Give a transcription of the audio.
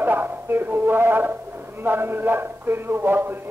تحت بواب مملكة الوطي.